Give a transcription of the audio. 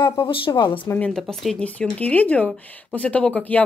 Повышивала с момента последней съемки видео, после того, как я